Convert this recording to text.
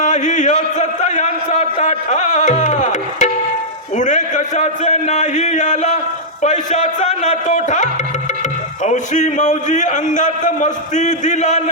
नाही ह्योच यांचा ताठा, उणे कशाचे नाही याला पैशाचा ना तोठा. हौशी मौजी अंगात मस्ती दिला.